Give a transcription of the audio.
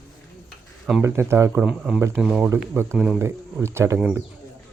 അമ്പലത്തിന് താഴെക്കുടം അമ്പലത്തിന് മുകളിൽ വെക്കുന്നതിന് മുമ്പേ ഒരു ചടങ്ങുണ്ട്.